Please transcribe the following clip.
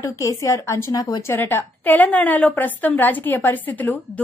కేసీఆర్ అంచనాకు వచ్చారట. తెలంగాణలో ప్రస్తుతం రాజకీయ పరిస్థితులు.